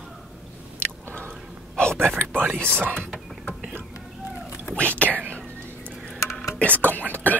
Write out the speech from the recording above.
Hope everybody's weekend is going good.